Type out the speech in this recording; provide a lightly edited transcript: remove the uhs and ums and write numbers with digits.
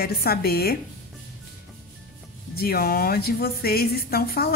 Quero saber de onde vocês estão falando.